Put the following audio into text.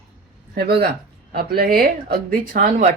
हे बघा, आपलं हे अगदी छान.